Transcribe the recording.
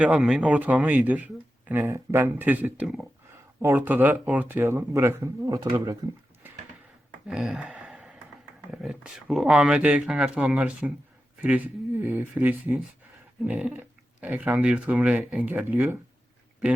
Almayın. Ortalama iyidir. Yani ben test ettim. Ortada, ortaya alın, bırakın. Ortada bırakın. Evet. Bu AMD ekran kartı olanlar için FreeSync. Yani ekranda yırtılımı engelliyor. Benim